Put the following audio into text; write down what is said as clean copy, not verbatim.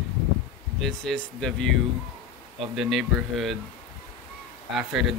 This is the view of the neighborhood after the